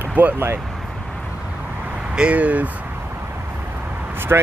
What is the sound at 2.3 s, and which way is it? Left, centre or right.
Speech, right.